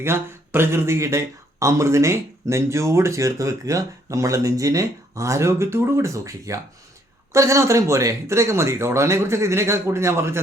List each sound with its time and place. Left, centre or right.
0.0 s speech: right